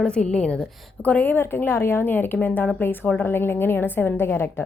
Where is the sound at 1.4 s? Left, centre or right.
Left.